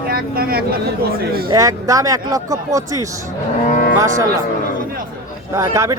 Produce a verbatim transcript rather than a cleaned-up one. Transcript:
একদম এক লক্ষ পঁচিশ। মাশাল্লাহ। গাভীটা।